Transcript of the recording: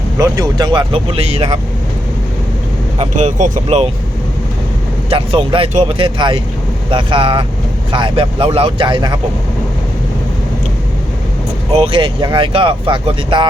รถอยู่จังหวัดลพบุรีนะครับ อำเภอโคกสำโรง จัดส่งได้ทั่วประเทศไทย ราคาขายแบบเล้าๆใจนะครับผม โอเค ยังไงก็ฝากกดติดตาม